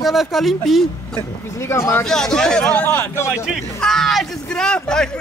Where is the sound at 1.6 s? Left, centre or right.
Left.